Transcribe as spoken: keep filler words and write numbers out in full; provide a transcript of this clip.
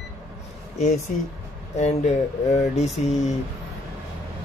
A C and uh, D C.